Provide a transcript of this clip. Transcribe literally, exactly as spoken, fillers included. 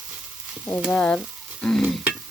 এবার।